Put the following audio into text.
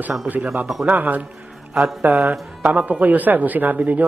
Saan po sila babakunahan. At tama po kayo, sir, nung sinabi ninyo.